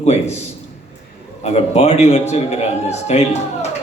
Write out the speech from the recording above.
Wise அந்த பாடி வச்சிருக்கிற அந்த ஸ்டைல்.